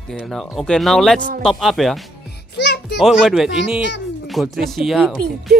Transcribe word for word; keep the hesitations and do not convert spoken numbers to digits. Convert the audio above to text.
Oke, now, oke, now let's top up ya. Oh, wait, wait, ini Gold Trisia, oke.